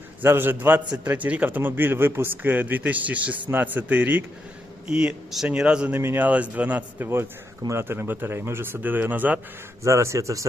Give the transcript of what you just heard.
Зараз вже 23 рік, автомобіль випуск 2016 рік. І ще ні разу не мінялась 12 вольт акумуляторної батареї. Ми вже садили його назад. Зараз я це все.